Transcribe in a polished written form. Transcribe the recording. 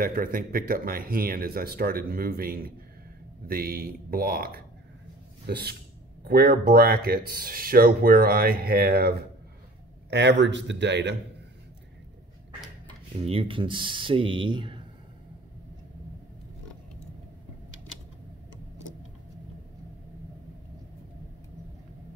I think, picked up my hand as I started moving the block. The square brackets show where I have averaged the data, and you can see